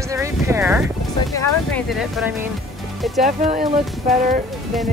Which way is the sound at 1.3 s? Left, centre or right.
Centre.